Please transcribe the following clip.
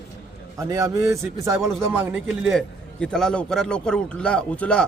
आणि आम्ही CP साहेबाला सुद्धा मागणी केलेली आहे की त्याला लवकरात लवकर उचला.